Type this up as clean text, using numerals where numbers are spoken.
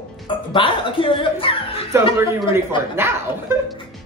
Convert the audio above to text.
Bye, A'keria. So who are you rooting for now?